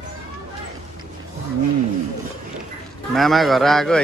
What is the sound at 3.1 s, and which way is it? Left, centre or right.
Speech, centre.